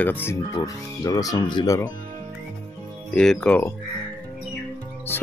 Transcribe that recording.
ଜଗତସିଂହପୁର, ଜଗତସିଂହପୁର ଜିଲ୍ଲାର ଏକ।